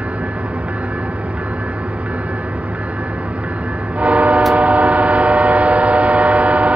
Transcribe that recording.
(no speech)